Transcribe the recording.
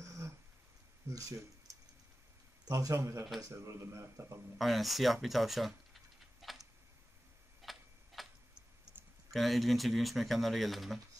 Bir şey. Tavşanmış arkadaşlar burada, merakta kalmayın. Aynen, siyah bir tavşan. Gene ilginç ilginç mekanlara geldim ben.